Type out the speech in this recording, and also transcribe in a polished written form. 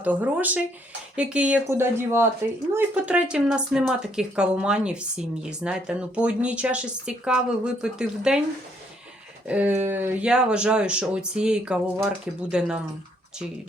Грошей, які є куди дівати. Ну і по-третє, в нас нема таких кавоманів в сім'ї. Знаєте, ну по одній чашечці кави випити в день. Я вважаю, що оцієї кавоварки буде нам чи